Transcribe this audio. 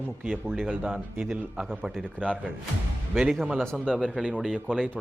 முக்கிய புள்ளிகள் தான் இதில் அகப்பட்டிருக்கிறார்கள். வெலிகம லசந்த அவர்களினுடைய கொலை